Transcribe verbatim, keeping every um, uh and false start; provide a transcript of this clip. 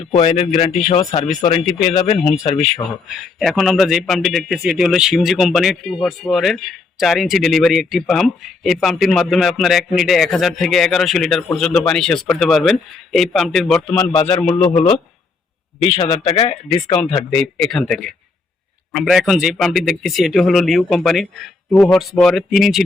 কয়েলের গ্যারান্টি সহ service warranty পেয়ে যাবেন, হোম সার্ভিস সহ। এখন আমরা যে পাম্পটি দেখতেছি, এটি হলো সিমজি কোম্পানির টু হর্স পাওয়ারের চার ইঞ্চি ডেলিভারি একটি পাম্প। এই পাম্পটির মাধ্যমে আপনার এক মিনিটে এক হাজার থেকে এগারোশো লিটার পর্যন্ত পানি সেচ করতে পারবেন। এই পাম্পটির বর্তমান বাজার মূল্য হলো বিশ হাজার টাকা, ডিসকাউন্ট থাকবে এখান থেকে। আমরা এখন যে পাম্পটি দেখতেছি, এটি হলো লিউ কোম্পানির টু হর্স পাওয়ারের তিন ইঞ্চি।